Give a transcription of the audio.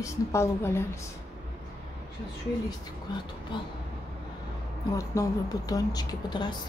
На полу валялись. Сейчас еще и листик куда-то упал. Вот новые бутончики подросли.